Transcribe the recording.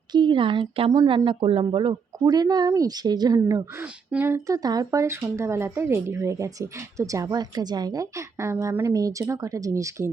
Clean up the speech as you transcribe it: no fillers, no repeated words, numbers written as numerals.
কেমন রান্না করলাম বলো, কুড়ে না আমি, সেই জন্য। তো তারপরে সন্ধ্যাবেলাতে রেডি হয়ে গেছি। তো যাবো একটা জায়গায়, মানে মেয়ের জন্য কটা জিনিস কিনতে।